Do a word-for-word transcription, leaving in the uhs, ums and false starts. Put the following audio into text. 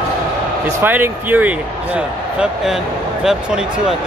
He's fighting Fury. Yeah, Feb and Feb twenty-two, I think.